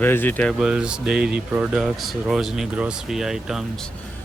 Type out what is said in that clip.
Vegetables, dairy products, રોજની grocery items.